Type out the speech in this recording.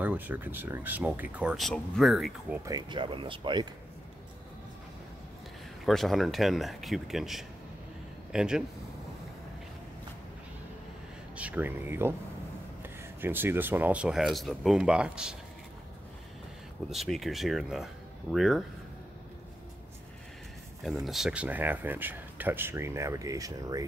Which they're considering smoky quartz. So very cool paint job on this bike. Of course, 110 cubic inch engine. Screaming Eagle. As you can see, this one also has the boom box with the speakers here in the rear, and then the 6.5 inch touchscreen navigation and radio.